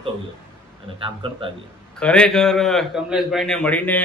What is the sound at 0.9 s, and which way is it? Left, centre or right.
Speech, centre.